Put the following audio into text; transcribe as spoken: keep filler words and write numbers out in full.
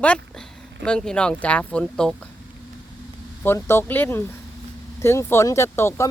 เบิด เบิ่งพี่น้องจ๋าฝนตก ฝนตกลิ้น ถึงฝนจะตกก็